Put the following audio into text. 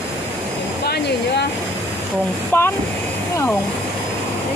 紅斑要唔要啊？紅斑咩紅？